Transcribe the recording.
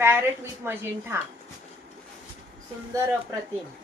Parrot with magenta, सुंदर, अप्रतिम.